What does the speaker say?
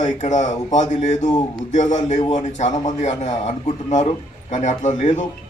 ఇక్కడ ఉపాధి లేదు, ఉద్యోగాలు లేవు అని చాలామంది అనుకుంటున్నారు. కానీ అట్లా లేదు.